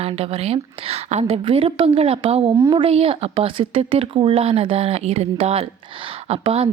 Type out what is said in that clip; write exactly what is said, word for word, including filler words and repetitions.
ஆண்டவரே, அந்த விருப்பங்கள் அப்பா உம்முடைய அப்பா சித்தத்திற்கு உள்ளானதாக இருந்தால் அப்பா.